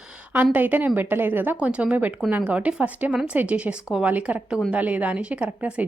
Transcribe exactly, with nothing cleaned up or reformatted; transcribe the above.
అంత అయితే నేను పెట్టలేదు కదా, కొంచెమే పెట్టుకున్నాను కాబట్టి ఫస్టే మనం సెట్ చేసేసుకోవాలి, కరెక్ట్గా ఉందా లేదా అనేసి కరెక్ట్గా సెట్.